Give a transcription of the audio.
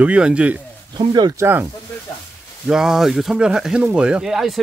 여기가 이제 선별장. 선별장. 야, 이거 선별해 놓은 거예요? 예, 아니.